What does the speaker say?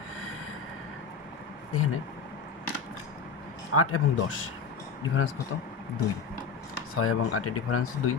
এখানে 8 এবং 10 ডিফারেন্স কত? 2। 6 এবং 8-এর ডিফারেন্স 2।